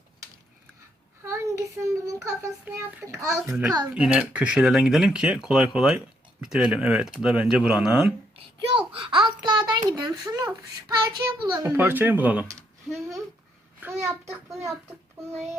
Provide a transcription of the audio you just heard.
Hangisinin bunun kafasını yaptık? Altı Böyle kaldı. yine köşelerden gidelim ki kolay kolay bitirelim. Evet, bu da bence buranın. Yok, altlardan gidelim. Şu parçayı bulalım. O parçayı bulalım. Hı. Bunu yaptık, bunu yaptık, bunları.